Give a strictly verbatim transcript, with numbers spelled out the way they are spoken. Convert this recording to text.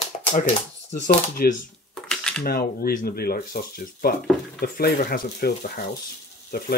Okay, the sausages smell reasonably like sausages, but the flavour hasn't filled the house. The flavour.